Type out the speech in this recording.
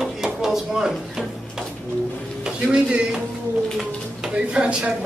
Equals 1. QED, big fat check.